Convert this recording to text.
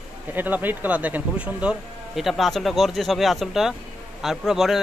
এটা হলো আপনার ইট কালার, দেখেন খুবই সুন্দর। এটা আপনার আঁচলটা গর্জিয়াস হবে আঁচলটা, আর পুরো বডি।